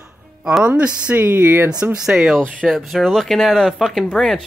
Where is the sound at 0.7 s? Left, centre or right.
Centre.